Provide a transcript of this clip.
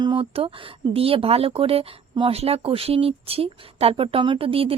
মতো দিয়ে ভালো করে মশলা কষিয়ে নিচ্ছি। তারপর টমেটো দিয়ে দিলাম।